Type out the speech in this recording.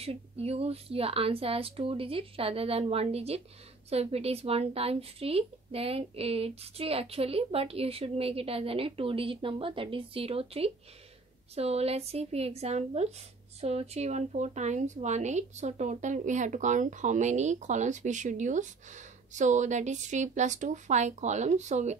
Should use your answer as 2 digits rather than 1 digit. So if it is 1 times 3, then it's 3 actually, but you should make it as a 2 digit number, that is 0 3. So let's see few examples. So 314 times 18. So total we have to count how many columns we should use. So that is 3 plus 2, 5 columns. So